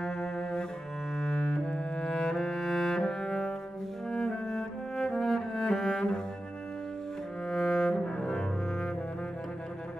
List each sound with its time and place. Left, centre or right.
0.0 s cello: centre
1.1 s double bass: left
2.0 s music: centre
7.4 s cello: centre
8.2 s double bass: centre